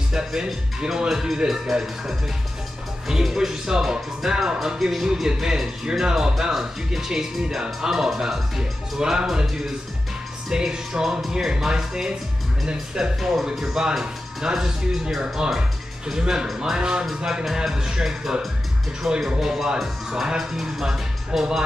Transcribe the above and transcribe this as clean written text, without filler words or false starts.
Step in, you don't want to do this, guys. You step in and you push yourself off, because now I'm giving you the advantage. You're not off balance. You can chase me down. I'm off balance. Yeah. So what I want to do is stay strong here in my stance and then step forward with your body, not just using your arm. Because remember, my arm is not going to have the strength to control your whole body. So I have to use my whole body.